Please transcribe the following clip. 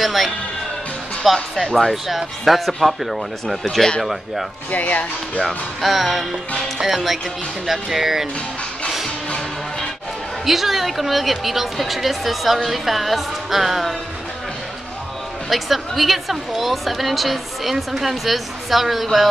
Like box sets and stuff. So. That's a popular one, isn't it? The J Dilla, yeah. Yeah. And then like the Beat Conductor, and usually like when we'll get Beatles picture discs, those sell really fast. Like we get some whole 7 inches in sometimes, those sell really well.